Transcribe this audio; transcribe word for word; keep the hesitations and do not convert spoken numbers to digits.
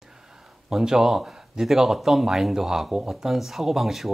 먼저 리더가 어떤 마인드하고 어떤 사고방식으로